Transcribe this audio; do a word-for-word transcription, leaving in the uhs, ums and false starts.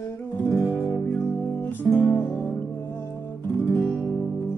Mio Salvatore.